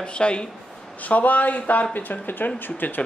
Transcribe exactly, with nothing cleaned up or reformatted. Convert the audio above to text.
ব্যবসায়ী সবাই তার পেছন পেছন ছুটে চলে।